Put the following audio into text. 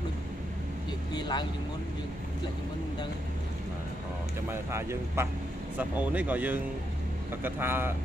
ដូចជាគេឡើងជាងមុនយើងធ្លាក់ជាងមុនមិនដឹង។ បាទអូចាំមកថាយើងប៉ះសិស្សប្អូននេះក៏យើងក៏គិតថា។